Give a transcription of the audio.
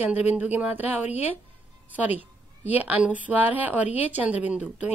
चंद्रबिंदु की मात्रा है और ये, सॉरी, ये अनुस्वार है और ये चंद्रबिंदु, तो।